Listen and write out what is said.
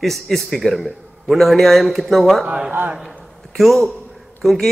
इस फिगर में गुणहानि आयाम कितना हुआ? 8। क्यों? क्योंकि।